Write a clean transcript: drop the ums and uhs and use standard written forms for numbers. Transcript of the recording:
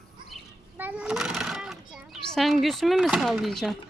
Ben onu sallayacağım. Sen Gülsüm'ü mü sallayacaksın?